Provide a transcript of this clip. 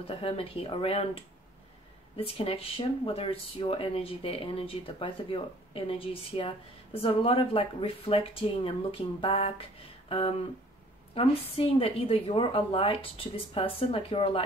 With the Hermit here around this connection, whether it's your energy, their energy, the both of your energies here, there's a lot of like reflecting and looking back. I'm seeing that either you're a light to this person, like you're a light.